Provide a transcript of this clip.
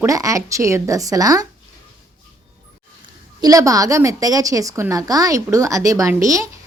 కూడా యాడ్ చేయొద్దు అసలు. ఇలా బాగా మెత్తగా చేసుకున్నాక ఇప్పుడు అదే బండి.